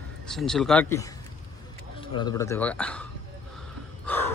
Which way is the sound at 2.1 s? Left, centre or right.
Centre.